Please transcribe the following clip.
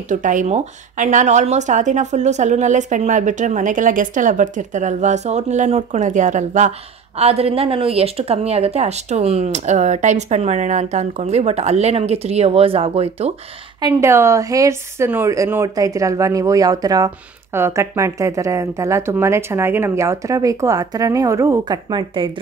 ಇತ್ತು time. And ನಾನು almost ಆ ದಿನ ಫುಲ್ಲು ಸಲೂನಲ್ಲೇ ಸ್ಪೆಂಡ್ ಮಾಡಿಬಿಟ್ರೆ ಮನೆಗೆಲ್ಲ ಗೆಸ್ಟೆಲ್ಲ ಬರ್ತಿರ್ತಾರಲ್ವ, ಸೊ ಅವ್ರನ್ನೆಲ್ಲ ನೋಡ್ಕೊಳೋದು ಯಾರಲ್ವಾ? ಆದ್ದರಿಂದ ನಾನು ಎಷ್ಟು ಕಮ್ಮಿ ಆಗುತ್ತೆ ಅಷ್ಟು ಟೈಮ್ ಸ್ಪೆಂಡ್ ಮಾಡೋಣ ಅಂತ ಅಂದ್ಕೊಂಡ್ವಿ. ಬಟ್ ಅಲ್ಲೇ ನಮಗೆ 3 ಅವರ್ಸ್ ಆಗೋಯಿತು. ಆ್ಯಂಡ್ ಹೇರ್ಸ್ ನೋಡ್ತಾ ಇದ್ದೀರಲ್ವ ನೀವು, ಯಾವ ಥರ ಕಟ್ ಮಾಡ್ತಾ ಇದ್ದಾರೆ ಅಂತೆಲ್ಲ. ತುಂಬಾ ಚೆನ್ನಾಗಿ ನಮ್ಗೆ ಯಾವ ಥರ ಬೇಕೋ ಆ ಥರನೇ ಅವರು ಕಟ್ ಮಾಡ್ತಾಯಿದ್ರು.